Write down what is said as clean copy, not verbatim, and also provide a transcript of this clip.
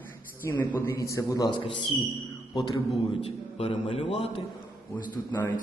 Стіни, подивіться, будь ласка, всі потребують перемалювати. Ось тут навіть.